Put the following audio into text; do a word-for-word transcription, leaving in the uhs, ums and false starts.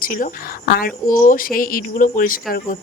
আর ও সেই ইটগুলো পরিষ্কার করছে।